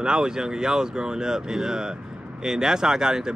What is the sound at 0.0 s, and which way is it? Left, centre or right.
Speech, centre.